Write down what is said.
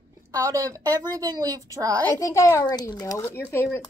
Out of everything we've tried. I think I already know what your favorite